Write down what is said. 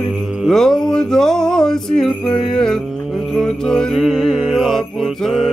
Lăudați-L pe El întru tăria puterii.